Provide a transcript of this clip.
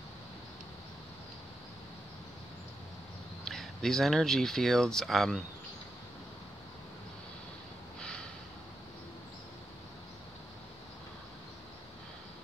These energy fields,